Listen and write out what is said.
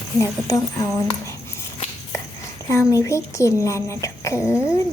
เราก็ต้องเอา เรามีพี่จินแล้วนะทุกคน